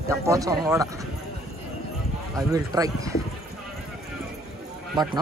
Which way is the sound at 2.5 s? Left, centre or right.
Centre.